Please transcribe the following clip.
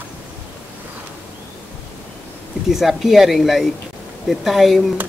It is appearing like the time